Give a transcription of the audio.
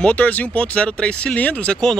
Motorzinho 1.03 cilindros, econômico.